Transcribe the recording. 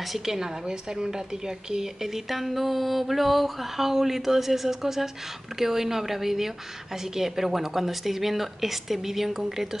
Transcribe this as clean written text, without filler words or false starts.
Así que nada, voy a estar un ratillo aquí editando vlog, haul y todas esas cosas, porque hoy no habrá vídeo, así que, pero bueno, cuando estéis viendo este vídeo en concreto.